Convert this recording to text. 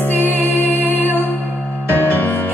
Still.